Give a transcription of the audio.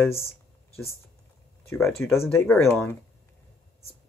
Just 2x2 doesn't take very long. It's